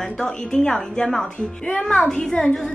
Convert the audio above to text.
人都一定要有一件帽 T，因为帽 T 真的就是。